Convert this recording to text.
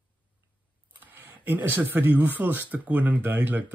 En is dit vir die hoeveelste koning duidelik?